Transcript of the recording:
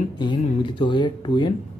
N মিলিত হয়ে 2n।